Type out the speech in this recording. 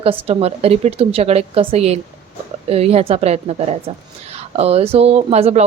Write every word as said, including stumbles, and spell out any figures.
Customer repeat तुमच्याकडे कसं येईल ह्याचा प्रयत्न करायचा. सो माझं ब्लाऊज.